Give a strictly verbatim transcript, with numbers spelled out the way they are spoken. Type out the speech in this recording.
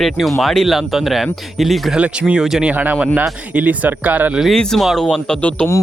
ನೀವು ಮಾಡಿಲ್ಲ ಅಂತಂದರೆ ಇಲ್ಲಿ ಗೃಹಲಕ್ಷ್ಮಿ ಯೋಜನೆ ಹಣವನ್ನು ಇಲ್ಲಿ ಸರ್ಕಾರ ರಿಲೀಸ್ ಮಾಡುವಂಥದ್ದು ತುಂಬ.